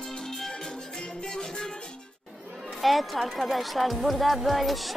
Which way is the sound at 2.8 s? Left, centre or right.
Centre.